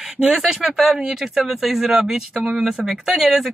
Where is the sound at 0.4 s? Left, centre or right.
Centre.